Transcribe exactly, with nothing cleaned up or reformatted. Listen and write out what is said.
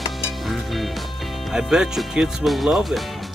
Mm-hmm. I bet your kids will love it.